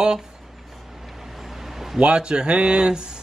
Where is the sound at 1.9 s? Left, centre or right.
Right.